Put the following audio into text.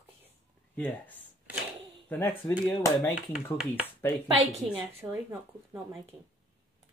Yes. The next video we're making cookies. Baking Baking, cookies. Actually, not making.